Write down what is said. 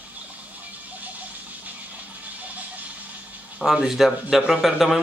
A, deci de aproape ar da mai